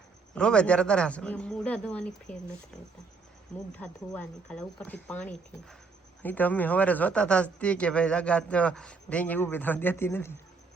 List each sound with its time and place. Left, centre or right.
0.3 s speech: centre
3.7 s speech: centre